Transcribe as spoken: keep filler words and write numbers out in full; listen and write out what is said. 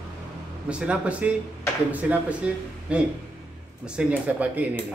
Mesin apa sih? Pakai mesin apa sih? Nih, mesin yang saya pakai ini nih.